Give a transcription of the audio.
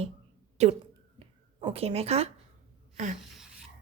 จุด โอเคไหมคะ อ่ะ